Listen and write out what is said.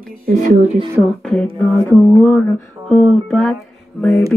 It's really something I don't wanna hold back. Maybe.